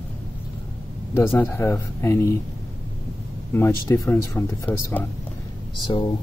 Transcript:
Does not have any much difference from the first one. So.